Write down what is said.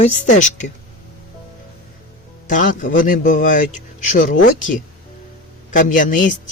Стежки? Так, вони бувають широкі, кам'янисті.